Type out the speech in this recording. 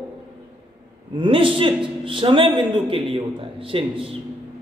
निश्चित समय बिंदु के लिए होता है, सिंस।